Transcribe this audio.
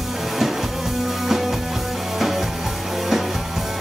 (no speech)